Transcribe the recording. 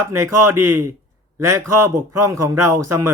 ในข้อดีและข้อบกพร่องของเราเสมอ